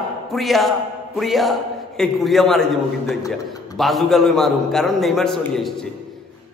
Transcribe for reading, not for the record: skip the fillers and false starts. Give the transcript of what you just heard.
Korea Korea, এই Korea মারি দিব কিন্তু বাজুকা লই মারুম, কারণ নেইমার চলে এসছে।